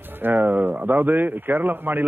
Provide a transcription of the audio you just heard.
அதாவது கேரள மாநில.